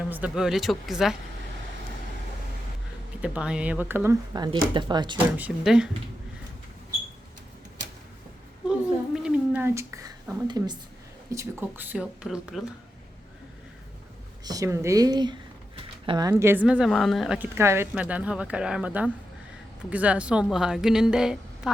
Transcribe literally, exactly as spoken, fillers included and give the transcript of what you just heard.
Da böyle çok güzel. Bir de banyoya bakalım. Ben de ilk defa açıyorum şimdi. Oo, mini minnacık ama temiz. Hiçbir kokusu yok. Pırıl pırıl. Şimdi hemen gezme zamanı. Vakit kaybetmeden, hava kararmadan bu güzel sonbahar gününde.